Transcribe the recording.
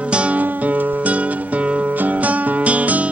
(no speech)